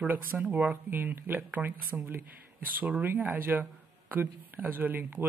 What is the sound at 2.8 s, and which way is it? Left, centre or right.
Speech, right.